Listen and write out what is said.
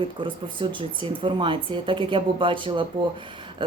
Розповсюджується інформація, так як я побачила по